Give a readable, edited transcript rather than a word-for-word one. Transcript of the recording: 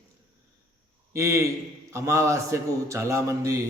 ఈ అమావాస్యకు చాలామంది.